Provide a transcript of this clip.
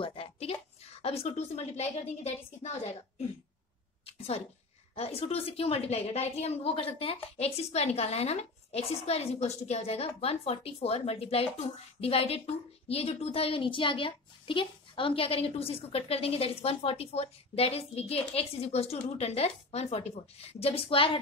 आता है, ठीक है। अब इसको 2 से मल्टीप्लाई कर देंगे, that is कितना हो जाएगा, सॉरी इसको 2 से क्यों मल्टीप्लाई कर, डायरेक्टली हम वो कर सकते हैं, एक्स स्क्वायर निकालना है ना हमें, x square is equal to क्या हो जाएगा 144 मल्टीप्लाई 2 डिवाइडेड 2, ये जो 2 था ये नीचे आ गया, ठीक है। अब हम क्या करेंगे, 2 से इसको कट कर देंगे, that is 144, that is we get x is equal to root under 144। जब स्क्वायर।